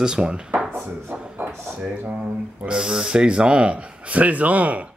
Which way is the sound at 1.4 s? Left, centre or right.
Right.